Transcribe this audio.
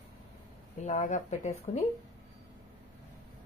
ఇలాగా పెట్టేసుకుని.